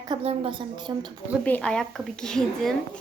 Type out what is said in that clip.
Ayakkabılarımı göstermek istiyorum. Topuklu bir ayakkabı giydim.